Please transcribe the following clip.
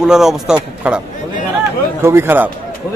গুলোর অবস্থা খুব খারাপ, খুবই খারাপ।